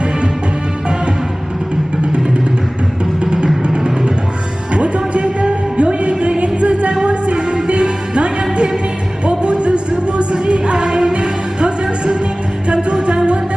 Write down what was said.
我总觉得有一个影子在我心底，那样甜蜜，我不知是不是爱你，好像是你常住在我的。